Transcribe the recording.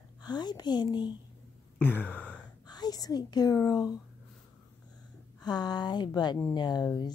Hi, Penny. Hi, sweet girl. Hi, Button Nose.